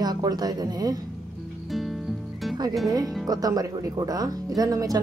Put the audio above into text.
ಹಾಕ್ಕೊಳ್ತಾ ಇದ್ದೇನೆ. ಹಾಗೆಯೇ ಕೊತ್ತಂಬರಿ ಹುಡಿ ಕೂಡ. ಇದನ್ನೊಮ್ಮೆ.